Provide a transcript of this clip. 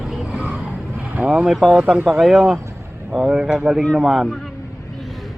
Oh, may pautang pa kayo. Oh, kagaling naman.